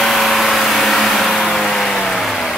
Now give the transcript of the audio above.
(no speech)